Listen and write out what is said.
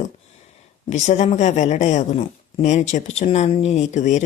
విశదముగా వెల్లడయగును. నేను చెప్పుచున్నానని నీకు వేరు.